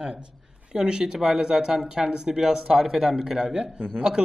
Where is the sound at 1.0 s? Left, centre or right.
Centre.